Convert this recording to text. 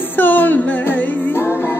Soleil.